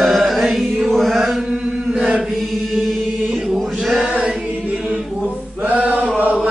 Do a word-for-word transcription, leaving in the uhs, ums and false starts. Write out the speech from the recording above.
أيها النبي جاهد الكفار.